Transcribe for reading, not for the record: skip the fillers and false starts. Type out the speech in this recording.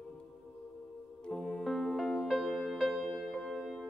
(no speech)